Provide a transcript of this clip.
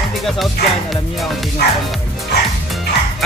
Tiga South dyan, alam niyo na kung sino ang kontakin niyo.